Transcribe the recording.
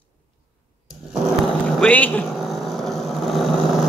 Wait.